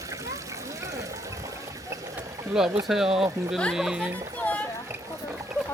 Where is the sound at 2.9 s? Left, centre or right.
Centre.